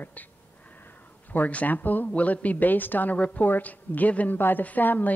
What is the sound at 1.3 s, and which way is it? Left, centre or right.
Speech, left.